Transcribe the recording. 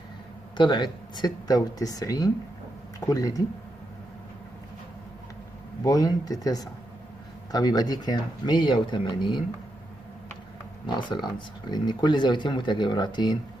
طلعت 96 كل دي point 9. طب يبقى دي كام؟ 180 ناقص ال answer، لأن كل زاويتين متجاورتين.